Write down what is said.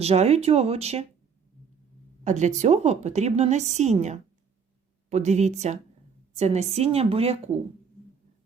Саджають овочі. А для цього потрібно насіння. Подивіться, це насіння буряку.